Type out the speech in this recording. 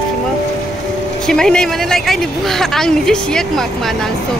Khemai nai mane like aini bua ang nije siya kma kma nang so.